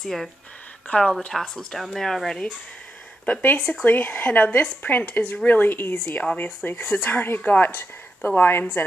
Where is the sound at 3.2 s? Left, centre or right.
Left.